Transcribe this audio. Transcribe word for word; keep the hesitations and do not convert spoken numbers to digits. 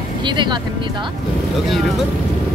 기대가 됩니다. 여기 이름은?